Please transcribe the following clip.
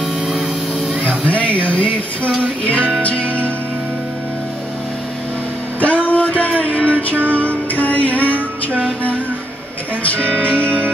有没有一副眼镜？当我戴了睁开眼就能看清你。